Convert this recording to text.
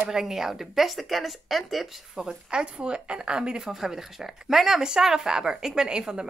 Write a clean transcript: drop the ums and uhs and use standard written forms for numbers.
Wij brengen jou de beste kennis en tips voor het uitvoeren en aanbieden van vrijwilligerswerk. Mijn naam is Sarah Faber. Ik ben een van de